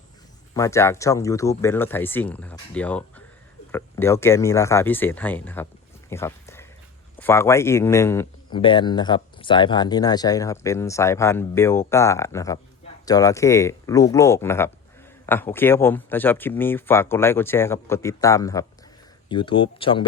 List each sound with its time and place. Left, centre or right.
0.5 s a man's voice: centre
6.1 s a sound: centre
7.2 s a man's voice: centre